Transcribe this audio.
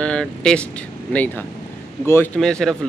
Test नहीं था। गोश्त में सिर्फ।